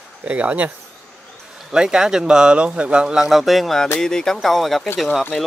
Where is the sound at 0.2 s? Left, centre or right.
Right.